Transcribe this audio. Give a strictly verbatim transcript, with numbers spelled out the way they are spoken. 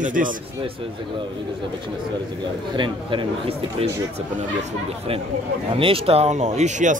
Is this? Sve, sve za glavu, vidiš da je većina stvari za glavu. Hren, hren, isti proizvod se ponavlja svugdje, hren. A ništa ono, išijas.